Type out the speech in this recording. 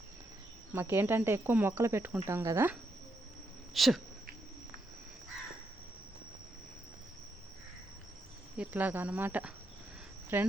మాకేంటంటే ఎక్కువ మొక్కలు పెట్టుకుంటాం కదా. ఇట్లాగనమాట ఫ్రెండ్స్.